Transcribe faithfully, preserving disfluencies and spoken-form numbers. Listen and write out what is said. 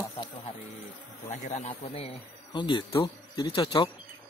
Salah satu hari kelahiran aku nih. Oh gitu. Jadi cocok.